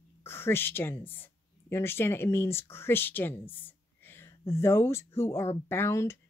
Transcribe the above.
Christians. You understand that? It means Christians. Those who are bound